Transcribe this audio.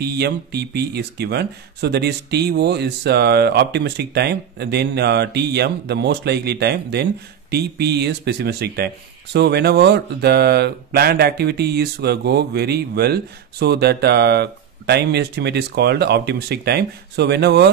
TMTP is given. So that is TO is optimistic time, then TM the most likely time, then TP is pessimistic time. So whenever the planned activity is go very well, so that time estimate is called optimistic time. So whenever